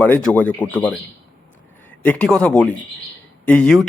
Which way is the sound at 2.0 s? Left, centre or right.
Centre.